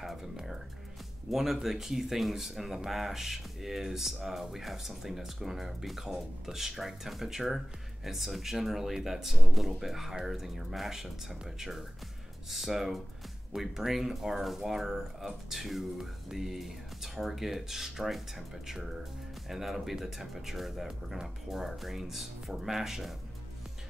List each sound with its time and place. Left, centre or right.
0.0 s music: centre
1.3 s speech: centre
19.5 s speech: centre